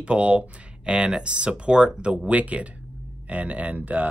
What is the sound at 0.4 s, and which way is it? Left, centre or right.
Speech, centre.